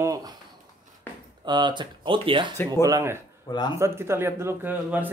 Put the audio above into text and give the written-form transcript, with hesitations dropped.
Check out ya, mau Check out. Pulang ya. Pulang. Ustaz, kita lihat dulu ke luar.